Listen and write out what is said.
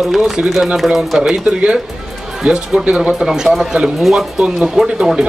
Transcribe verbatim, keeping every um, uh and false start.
ಸಿರಿಧಾನ್ಯ ಬೆಳೆಯುವಂತ ರೈತರಿಗೆ ಎಷ್ಟು ಕೊಟ್ಟಿದ್ರು ಗೊತ್ತಾ? ನಮ್ಮ ತಾಲೂಕಲ್ಲಿ ಮೂವತ್ತೊಂದು ಕೋಟಿ ತಗೊಂಡಿದ್ದಾರೆ.